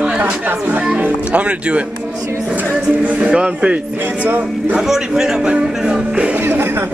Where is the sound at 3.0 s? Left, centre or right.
Right.